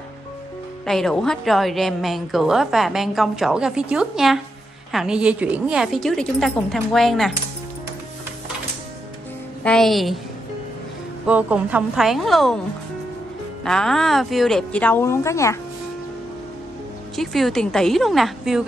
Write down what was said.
Đầy đủ hết rồi, rèm màn cửa và ban công trổ ra phía trước nha. Hằng đi di chuyển ra phía trước để chúng ta cùng tham quan nè. Đây, vô cùng thông thoáng luôn. Đó, view đẹp gì đâu luôn cả nhà. Chiếc view tiền tỷ luôn nè, view.